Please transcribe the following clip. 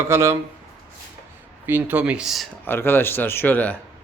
Bakalım. Vintomix arkadaşlar şöyle.